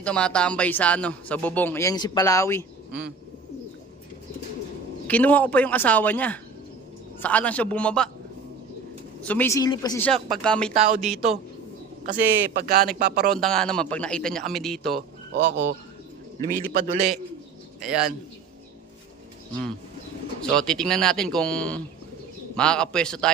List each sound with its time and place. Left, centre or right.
0.0 s speech: centre
5.0 s a man's voice: centre
9.2 s speech: centre
10.2 s a man's voice: centre
10.8 s speech: right
12.0 s speech: right
13.4 s a man's voice: centre
16.5 s speech: right
17.7 s a man's voice: centre
20.4 s a man's voice: centre